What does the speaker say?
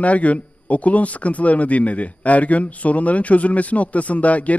Ergün, okulun sıkıntılarını dinledi. Ergün, sorunların çözülmesi noktasında